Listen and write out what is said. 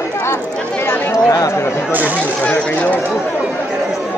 Ah, pero 5 o 10 minutos, se ha caído. Uf.